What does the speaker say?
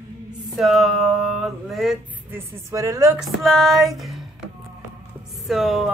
So this is what it looks like. So.